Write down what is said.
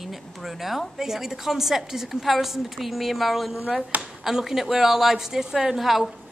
Bruno. Basically, the concept is a comparison between me and Marilyn Monroe and looking at where our lives differ and how